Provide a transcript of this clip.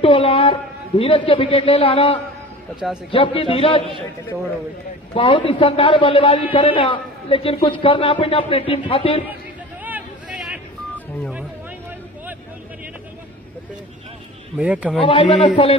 टोलार धीरज के विकेट ले लाना, जबकि धीरज बहुत ही शानदार बल्लेबाजी करे ना, लेकिन कुछ करना पड़ना अपने टीम खातिर। सही होगा भैया। कमेंट्री।